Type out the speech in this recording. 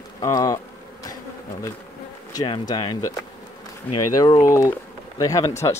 are, well, they're jammed down, but anyway, they haven't touched.